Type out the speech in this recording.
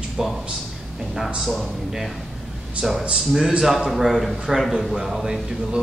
Bumps and not slowing you down. So it smooths out the road incredibly well. They do a little